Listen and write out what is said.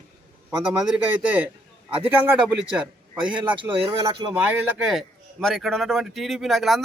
కొంతమందికి అయితే అధికంగా డబ్బులు ఇచ్చారు, 15 లక్షలు 20 లక్షలు మా ఇళ్ళకే. మరి ఇక్కడ ఉన్నటువంటి టీడీపీ నాయకులు.